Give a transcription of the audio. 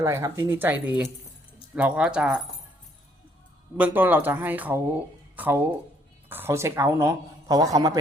ไรครับที่นี่ใจดี เราก็จะ เบื้องต้นเราจะให้เขา เช็คเอาท์เนาะเพราะว่าเขามาเป็น